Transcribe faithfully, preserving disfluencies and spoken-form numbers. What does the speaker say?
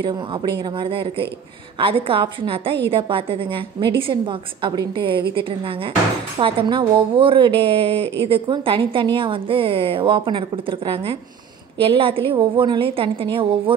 அப்படிங்கிற மாதிரி தான் இருக்குது. அதுக்கு ஆப்ஷனாக தான் இதை பார்த்ததுங்க. மெடிசன் பாக்ஸ் அப்படின்ட்டு விற்றுட்டு இருந்தாங்க. பார்த்தோம்னா ஒவ்வொரு டே இதுக்கும் தனித்தனியாக வந்து ஓப்பனர் கொடுத்துருக்குறாங்க. எல்லாத்துலேயும் ஒவ்வொன்றுலேயும் தனித்தனியாக ஒவ்வொரு.